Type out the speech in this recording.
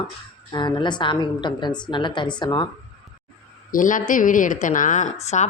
நல்லா சாமி கும்பிட்டோம் ஃப்ரெண்ட்ஸ். நல்லா தரிசனம். எல்லாத்தையும் வீடியோ எடுத்தேன்னா.